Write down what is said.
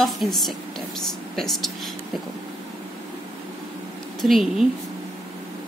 Of insect pest. देखो 3।